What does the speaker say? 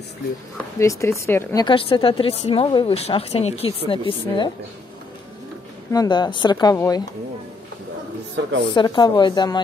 230 лир. Мне кажется, это от 37-го и выше. А хотя не Kids написано, да? Ну да, 40-й. 40-й, да.